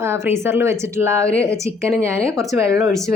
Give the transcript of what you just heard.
ഫ്രീസറിൽ വെച്ചിട്ടുള്ള ആ ഒരു ചിക്കന് ഞാൻ കുറച്ച് വെള്ളം ഒഴിച്ച്.